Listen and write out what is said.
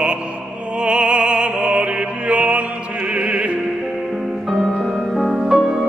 Amari pianti.